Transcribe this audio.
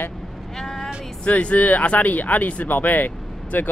这里是阿萨里阿里斯宝贝，这个。